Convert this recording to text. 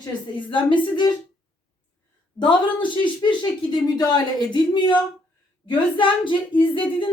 İçerisinde izlenmesidir. Davranışı hiçbir şekilde müdahale edilmiyor. Gözlemci izlediğinin